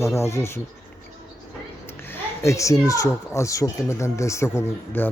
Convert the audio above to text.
Allah razı olsun. Eksiğimiz çok, az çok demeden destek olun değerli.